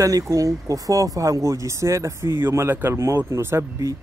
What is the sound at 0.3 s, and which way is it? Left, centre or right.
Speech, right.